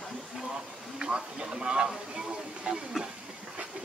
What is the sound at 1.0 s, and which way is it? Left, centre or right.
Speech, right.